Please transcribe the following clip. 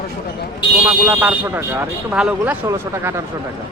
কমাগুলা 1200 টাকা, আর একটু ভালোগুলা 1600 টাকা, 1800 টাকা।